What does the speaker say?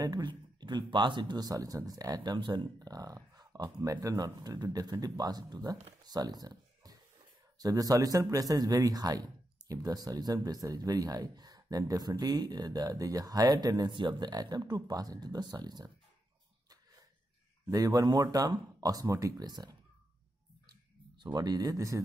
It will pass into the solution. These atoms and of metal, non-metal, it will definitely pass into the solution. So if the solution pressure is very high, then definitely there is a higher tendency of the atom to pass into the solution. There is one more term, osmotic pressure. So what is this? This is